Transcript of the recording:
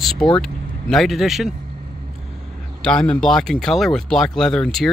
Sport Night Edition. Diamond black in color with black leather interior.